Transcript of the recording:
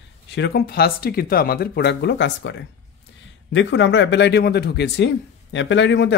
সেরকম ফাস্টই কিন্তু আমাদের প্রোডাক্টগুলো কাজ করে। দেখুন, আমরা অ্যাপেল আইডির মধ্যে ঢুকেছি। অ্যাপেল আইডির মধ্যে।